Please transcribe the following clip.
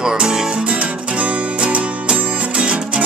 Harmony.